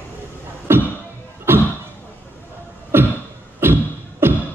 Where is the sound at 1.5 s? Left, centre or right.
Right.